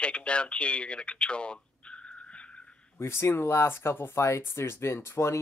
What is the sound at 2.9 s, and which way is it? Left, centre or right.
Speech, left.